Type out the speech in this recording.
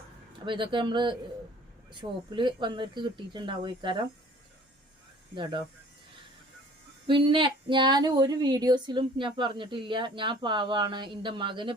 അപ്പോൾ ഇതൊക്കെ നമ്മൾ ഷോപ്പിൽ വന്നവർക്ക് കിട്ടിയിട്ടുണ്ടാവും ഇക്കാരം. ഇതാട്ടോ. പിന്നെ ഞാൻ ഒരു വീഡിയോസിലും ഞാൻ പറഞ്ഞിട്ടില്ല ഞാൻ പാവാണ്, എന്റെ മകന്.